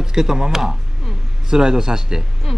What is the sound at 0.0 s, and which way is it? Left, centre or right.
A man's voice, centre.